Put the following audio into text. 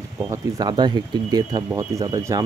बहुत ही ज़्यादा hectic day था, बहुत ही ज़्यादा जाम।